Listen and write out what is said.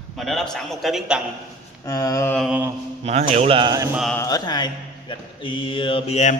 Mà nó lắp sẵn một cái biến tần mã hiệu là MS2 gạch IBM.